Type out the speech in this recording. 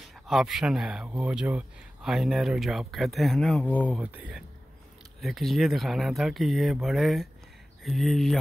Option है, वो जो आईनरो जॉब कहते हैं ना, वो होती है। लेकिन ये दिखाना था कि ये बड़े ये।